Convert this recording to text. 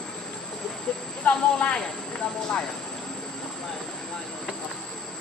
គេដល់មកឡាយគេដល់មកឡាយ។